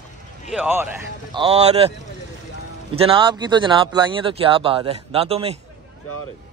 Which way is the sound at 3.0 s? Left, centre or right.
Centre.